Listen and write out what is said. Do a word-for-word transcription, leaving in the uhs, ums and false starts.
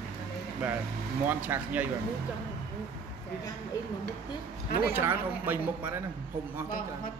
បាទ មាន់ឆាខ្ញីបាទ មួយចង់យ៉ាងអីមួយមុខទៀត នោះច្រើនអ៊ំបីមុខបាត់ហើយណា ហុំអស់ទៅច្រើន។